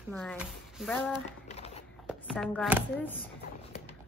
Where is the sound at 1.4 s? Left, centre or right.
Centre.